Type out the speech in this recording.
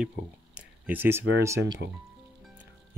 It is very simple.